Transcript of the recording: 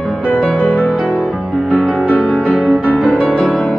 (no speech)